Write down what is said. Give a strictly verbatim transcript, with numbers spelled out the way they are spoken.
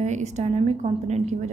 इस dynamic component की वजह।